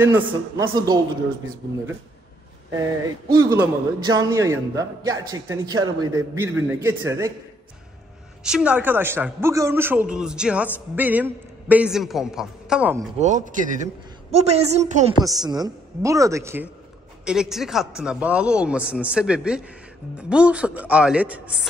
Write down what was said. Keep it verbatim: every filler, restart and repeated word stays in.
Nasıl? Nasıl dolduruyoruz biz bunları? Ee, uygulamalı canlı yayında gerçekten iki arabayı da birbirine getirerek. Şimdi arkadaşlar, bu görmüş olduğunuz cihaz benim benzin pompam. Tamam mı? Hop gelelim. Bu benzin pompasının buradaki elektrik hattına bağlı olmasının sebebi bu alet.